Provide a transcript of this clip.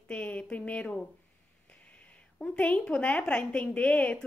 Ter primeiro um tempo, né, para entender.